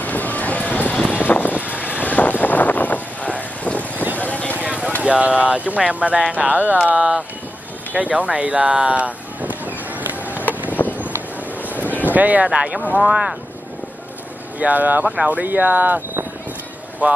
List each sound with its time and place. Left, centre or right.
0.0 s vehicle: left
2.4 s a sound: left
4.2 s vehicle: left
4.6 s vehicle: right
5.0 s speech: right
7.9 s a sound: right
10.7 s a sound: left
11.7 s boat: right
12.4 s speech: right
14.6 s speech: right
17.0 s speech: right